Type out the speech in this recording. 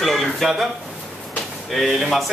האולימפיאדה. למעשה.